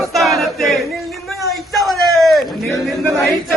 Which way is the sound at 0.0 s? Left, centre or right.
Centre.